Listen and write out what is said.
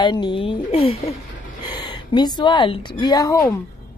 Yani Miss World, we are home.